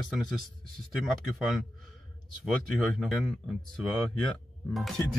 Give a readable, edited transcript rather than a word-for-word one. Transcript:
Gestern ist das System abgefallen. Das wollte ich euch noch nennen. Und zwar hier, man sieht